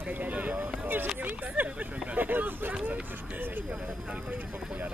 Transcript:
Figyelj, az Erik és kérdést, mert Erik is csak akkor jár.